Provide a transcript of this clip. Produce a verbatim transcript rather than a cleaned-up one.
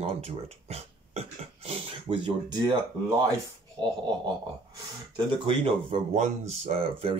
On to it with your dear life. Then the Queen of Wands, uh, very